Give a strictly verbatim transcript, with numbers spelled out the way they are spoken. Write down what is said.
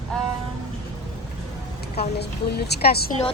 Така у нас булочка.